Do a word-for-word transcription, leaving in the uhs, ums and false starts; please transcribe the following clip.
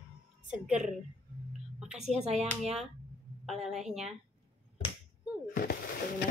Seger. Makasih ya sayang ya pelelehnya. Hmm.